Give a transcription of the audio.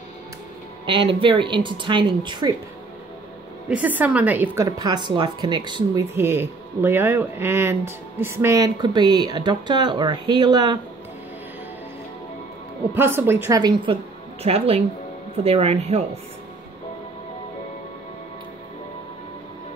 And a very entertaining trip. This is someone that you've got a past life connection with here, Leo, and this man could be a doctor or a healer, or possibly traveling for their own health.